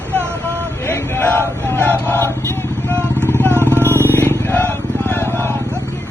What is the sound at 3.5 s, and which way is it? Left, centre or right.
Vehicle, right.